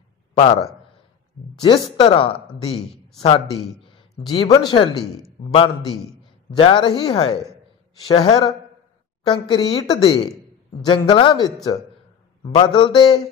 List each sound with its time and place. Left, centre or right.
0.4 s speech: left
2.0 s a woman's voice: left
6.5 s a woman's voice: centre